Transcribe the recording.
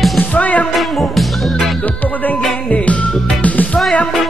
Soya mbumbu, tokodengene. Soya.